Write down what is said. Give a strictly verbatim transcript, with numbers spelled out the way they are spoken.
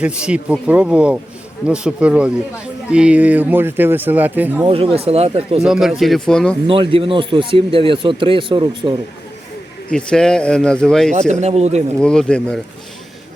Вже всі попробував, ну суперові. І можете висилати Можу висилати, хто номер заказує. телефону. нуль дев'яносто сім дев'ятсот три сорок сорок. І це е, називається Звати мене Володимир. Володимир.